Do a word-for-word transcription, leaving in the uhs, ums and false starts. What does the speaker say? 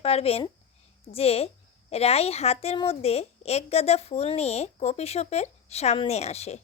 পারবেন যে রাই হাতের মধ্যে এক গাদা ফুল নিয়ে কফি শপের সামনে আসে।